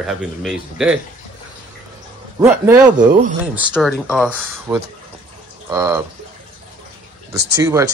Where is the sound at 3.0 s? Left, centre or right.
Right.